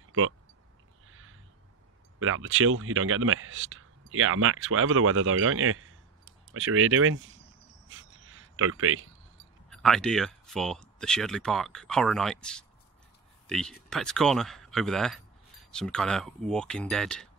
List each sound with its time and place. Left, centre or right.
2.1 s speech: right
7.9 s a sound: right
9.7 s speech: centre